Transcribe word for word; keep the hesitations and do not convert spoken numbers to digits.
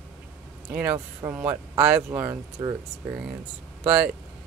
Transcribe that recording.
You know, from what I've learned through experience. But